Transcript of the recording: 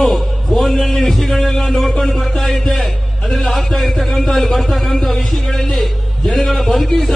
ಫೋನ್ನಲ್ಲಿ ವಿಷಯಗಳನ್ನೆಲ್ಲ ನೋಡ್ಕೊಂಡು ಬರ್ತಾ ಇದ್ದೆ. ಅದರಲ್ಲಿ ಆಗ್ತಾ ಇರ್ತಕ್ಕಂಥ, ಅಲ್ಲಿ ಬರ್ತಕ್ಕಂಥ ವಿಷಯಗಳಲ್ಲಿ ಜನಗಳ ಬದುಕಿನ.